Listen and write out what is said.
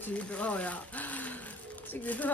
ཅིག་འདུག་ཨོ་ཡ། ཅིག་འདུག་